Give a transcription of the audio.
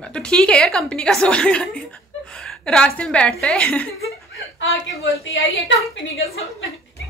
तो ठीक है यार, कंपनी का सोल रास्ते में बैठता है। आके बोलती है यार ये कंपनी का सोल है।